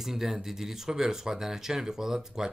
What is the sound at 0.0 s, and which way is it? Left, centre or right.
Speech, centre.